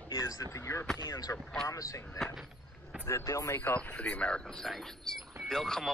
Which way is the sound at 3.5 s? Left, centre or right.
Left.